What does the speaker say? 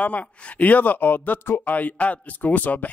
Iyada oo dadku ay aad iskugu soo baxeen.